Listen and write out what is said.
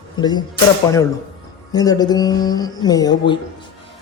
ഉണ്ട്, ഇത്ര പണിയുള്ളൂ. ഇനി എന്നിട്ട് ഇത് മെയ്യ പോയി.